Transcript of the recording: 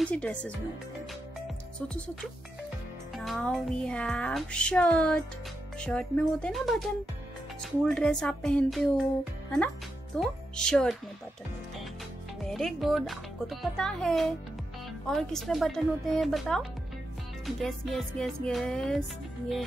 सी dresses में होते हैं? सोचो सोचो। Now we have shirt. Shirt में होते हैं ना button. School dress आप पहनते हो, है ना, तो शर्ट में बटन होते हैं। वेरी गुड, आपको तो पता है। और किस में बटन होते हैं बताओ? Guess guess guess guess. ये।